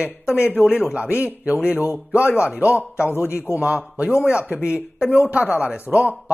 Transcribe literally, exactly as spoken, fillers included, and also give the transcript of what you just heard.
တမင်ပြိုလေးလိုလှပြီးယုံလေးလိုရွရွနေတော့ကြောင်စိုးကြီးကိုမှမရွမရဖြစ်ပြီးတမျိုးထထလာတယ်ဆိုတော့။